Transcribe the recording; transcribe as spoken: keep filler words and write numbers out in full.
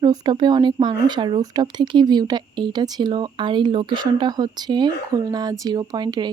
রুফটপে অনেক মানুষ, আর রুফটপ থেকেই ভিউটা এইটা ছিল। আর এই লোকেশনটা হচ্ছে খুলনা জিরো পয়েন্টের।